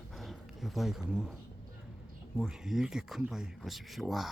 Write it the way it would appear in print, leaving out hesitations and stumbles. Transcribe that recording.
이 바위가 뭐 이렇게 큰 바위 보십시오. 와.